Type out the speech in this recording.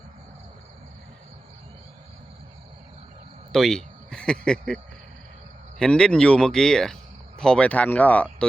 ตุย เห็นดิ้นอยู่เมื่อกี้ พอไปทันก็ตุย